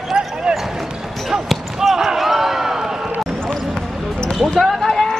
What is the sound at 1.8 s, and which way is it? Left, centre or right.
Basketball bounce, centre.